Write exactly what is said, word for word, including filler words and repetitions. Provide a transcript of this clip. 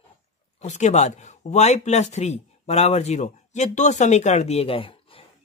उसके बाद y plus three बराबर जीरो, ये दो समीकरण दिए गए हैं।